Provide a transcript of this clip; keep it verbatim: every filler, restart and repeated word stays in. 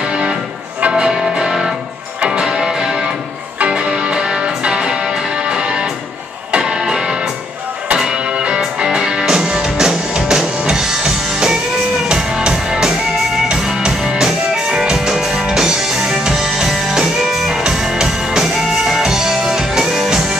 (no speech)